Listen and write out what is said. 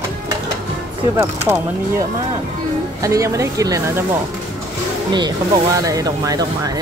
คือแบบของมันมีเยอะมาก อันนี้ยังไม่ได้กินเลยนะจะบอก นี่เขาบอกว่าอะไรดอกไม้ดอกไม้